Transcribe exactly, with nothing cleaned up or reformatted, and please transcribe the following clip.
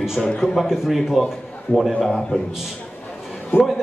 So come back at three o'clock, whatever happens. Right.